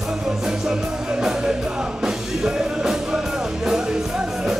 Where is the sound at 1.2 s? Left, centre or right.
Centre.